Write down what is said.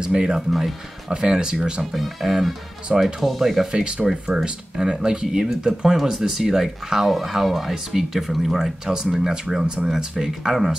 Made up in like a fantasy or something. And so I told like a fake story first, and the point was to see like how I speak differently when I tell something that's real and something that's fake. I don't know.